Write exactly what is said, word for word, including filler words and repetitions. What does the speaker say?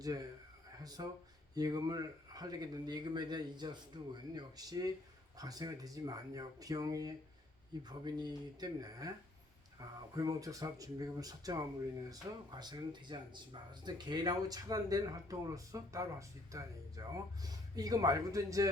이제 해서 예금을 하게 되는데 예금에 대한 이자 소득은 역시 과세가 되지만 비용이 이 법인이기 때문에 아, 고유목적 사업 준비금을 설정함으로 인해서 과세는 되지 않지만 어쨌든 개인하고 차단된 활동으로서 따로 할 수 있다는 얘기죠. 이거 말고도 이제.